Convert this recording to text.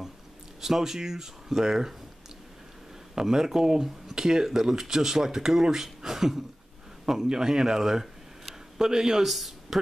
Snowshoes there. A medical kit that looks just like the coolers. I can get my hand out of there. But you know, it's pretty.